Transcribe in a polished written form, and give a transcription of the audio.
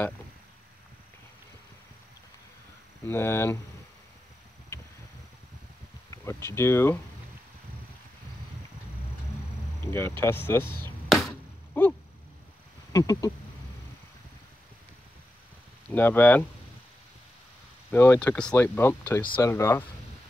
And then what you do, you gotta test this. Woo! Not bad. It only took a slight bump to set it off.